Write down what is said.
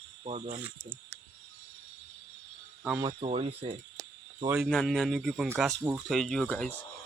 ખોદવાનું છે. આમાં ચોળી છે, ચોળી નાની નાની, પણ ઘાસ બહુ થઈ ગયું ગાઈસ.